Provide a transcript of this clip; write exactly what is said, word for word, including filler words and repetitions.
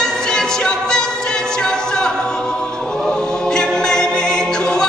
This is your, this is your song. It may be cool.